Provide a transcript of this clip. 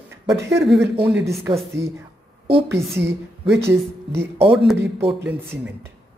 But here we will only discuss the OPC, which is the ordinary Portland cement.